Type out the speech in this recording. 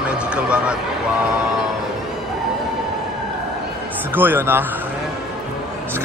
Magical banget. Wow. Sugoi yo na.